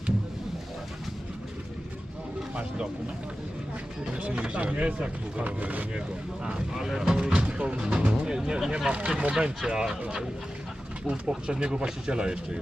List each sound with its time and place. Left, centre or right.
2.6 s vehicle: centre
4.2 s speech: right
6.4 s speech: centre
9.6 s speech: centre
11.0 s speech: centre